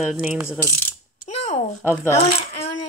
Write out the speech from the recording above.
The names of the No. Of the. I wanna.